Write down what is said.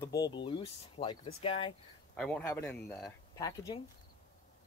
The bulb loose, like this guy. I won't have it in the packaging.